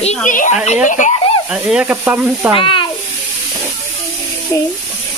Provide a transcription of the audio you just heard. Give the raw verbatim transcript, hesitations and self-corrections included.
A e ka a e ka tam ta.